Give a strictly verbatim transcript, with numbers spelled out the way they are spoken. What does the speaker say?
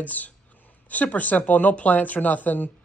Super simple, no plants or nothing.